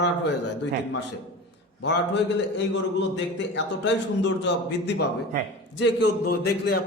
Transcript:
ভরাট হয়ে যায় 2-3 মাসে। ভরাট হয়ে গেলে এই গরুগুলো দেখতে এতটাই সৌন্দর্য বৃদ্ধি পাবে যে কেউ দেখলে।